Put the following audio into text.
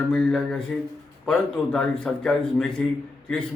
રહેશે, પરંતુ તારીખ 27 મેથી 30.